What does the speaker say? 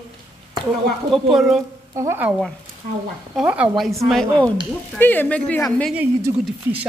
Oporo. Ọhọ awa. Awa. Ọhọ awa is my own. Ihe megide ha menye ya idugu the fish.